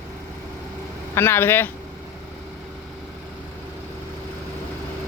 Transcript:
หันหน้าไปเถอะ